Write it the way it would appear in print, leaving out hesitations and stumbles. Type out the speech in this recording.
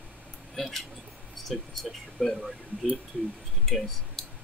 Actually, let's take this extra bed right here too, just in case.